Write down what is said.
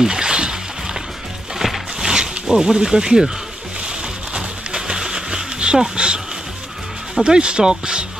Oh, what do we got here? Socks. Are they socks?